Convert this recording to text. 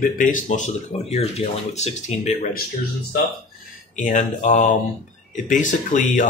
Bit based. Most of the code here is dealing with 16-bit registers and stuff. And it basically